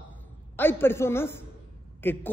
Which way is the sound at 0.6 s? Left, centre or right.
Centre.